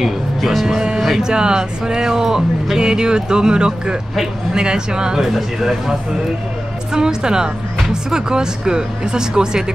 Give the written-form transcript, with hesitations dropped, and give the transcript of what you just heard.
いう気はします。はい。じゃあそれを渓流ドムロク、はい、お願いします。ご用意させていただきます。質問したらもうすごい詳しく優しく教えて。